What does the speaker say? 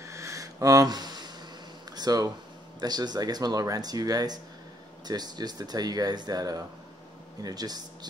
So that's just, I guess, my little rant to you guys. Just to tell you guys that, you know, just.